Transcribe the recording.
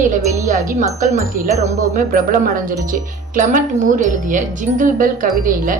வெளியாகி மக்கள் மத்தியில ரொம்பவுமே பிரபலம் அடைஞ்சிருச்சு. கிளமெண்ட் மூர் எழுதிய ஜிங்கிள் பெல் கவிதையில